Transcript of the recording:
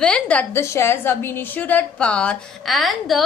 that the shares are being issued at par and the